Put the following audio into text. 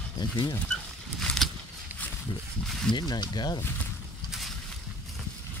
That's him. Midnight got him.